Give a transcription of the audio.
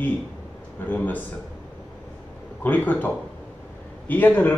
I RMS. Koliko je to? I1